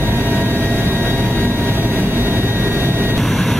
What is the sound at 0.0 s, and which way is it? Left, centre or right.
Vehicle, right.